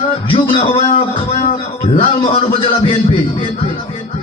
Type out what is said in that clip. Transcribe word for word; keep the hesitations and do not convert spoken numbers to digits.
যুগ্ম আহ্বায়ক, লালমোহন উপজেলা বিএনপি।